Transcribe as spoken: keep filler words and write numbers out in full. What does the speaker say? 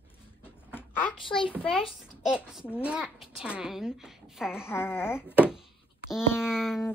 Actually, first it's nap time for her. And